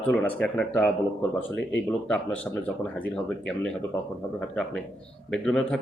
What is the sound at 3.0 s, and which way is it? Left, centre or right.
Speech, centre.